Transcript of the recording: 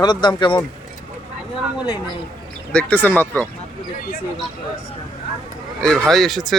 কাঁঠালের দাম কেমন? দেখতেছেন মাত্র? এই ভাই এসেছে।